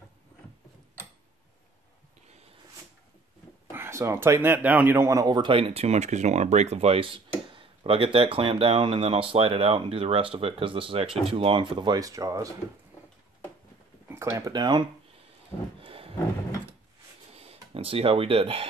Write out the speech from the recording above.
So I'll tighten that down. You don't want to over tighten it too much because you don't want to break the vise. But I'll get that clamped down and then I'll slide it out and do the rest of it because this is actually too long for the vise jaws. Clamp it down and see how we did.